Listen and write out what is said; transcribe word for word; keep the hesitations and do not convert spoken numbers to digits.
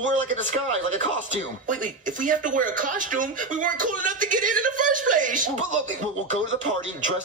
Wear like a disguise, like a costume. Wait, wait, if we have to wear a costume, we weren't cool enough to get in in the first place. But look, we'll, we'll go to the party dressed.